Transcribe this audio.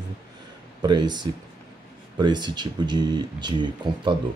Para esse tipo de computador.